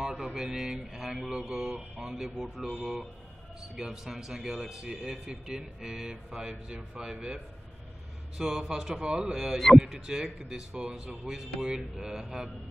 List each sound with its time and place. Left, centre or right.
0.2 s speech: centre
8.4 s speech: centre